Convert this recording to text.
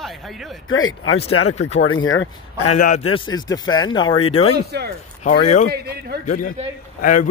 Hi, how you doing? Great. I'm Static Recording here, and this is Defend. How are you doing? Hello, sir. How are you? Okay, they didn't hurt you, did they?